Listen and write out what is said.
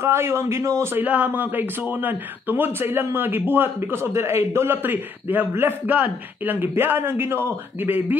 Kayo ang Ginoo sa ilaha, mga kaigsuonan, tungod sa ilang mga gibuhat. Because of their idolatry, they have left God. Ilang gibiyaan ang Ginoo, gibiya.